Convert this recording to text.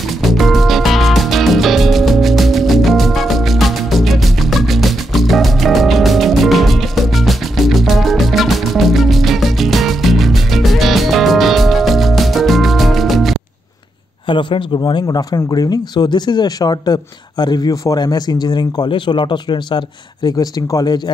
Hello friends, good morning, good afternoon, good evening. So this is a short review for MS Engineering College. So a lot of students are requesting college.